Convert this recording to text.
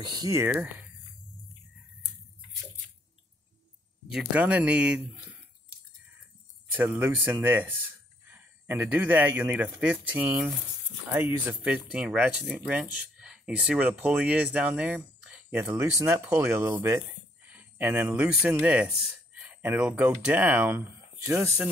Here, you're gonna need to loosen this. And to do that, you'll need a 15. I use a 15 ratcheting wrench. You see where the pulley is down there? You have to loosen that pulley a little bit and then loosen this, and it'll go down just enough.